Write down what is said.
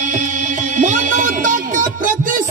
मानवता के प्रति।